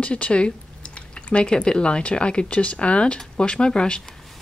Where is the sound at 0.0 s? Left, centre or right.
Left.